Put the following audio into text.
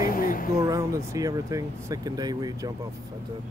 We go around and see everything. Second day we jump off at the